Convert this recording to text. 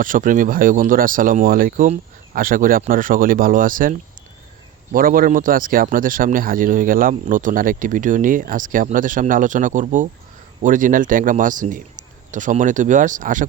মৎস্যপ্রেমী ভাই ও বন্ধুরা, আসসালামু আলাইকুম। আশা করি আপনারা সকলেই ভালো আছেন। বরাবরের মতো আজকে আপনাদের সামনে হাজির হয়ে গেলাম নতুন আরেকটি ভিডিও নিয়ে। আজকে আপনাদের সামনে আলোচনা করব অরিজিনাল ট্যাংরা মাছ নিয়ে। তো সম্মানিত ভিউয়ার্স, আশা